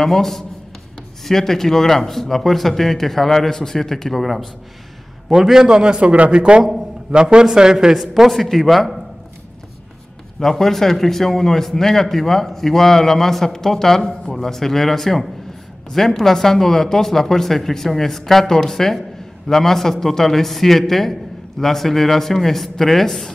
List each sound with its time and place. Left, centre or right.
0.0 s speech: centre
5.3 s a man's voice: centre
6.6 s a man's voice: centre
10.4 s speech: centre